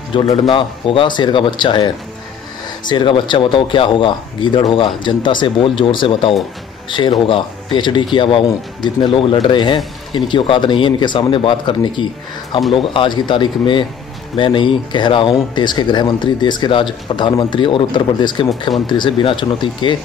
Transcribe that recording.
जो लड़ना होगा शेर का बच्चा है। शेर का बच्चा बताओ क्या होगा? गीदड़ होगा। जनता से बोल, जोर से बताओ। शेर होगा। PhD किया हुआ हूँ। जितने लोग लड़ रहे हैं इनकी औकात नहीं है इनके सामने बात करने की। हम लोग आज की तारीख में, मैं नहीं कह रहा हूँ, देश के गृह मंत्री, देश के राज प्रधानमंत्री और उत्तर प्रदेश के मुख्यमंत्री से बिना चुनौती के।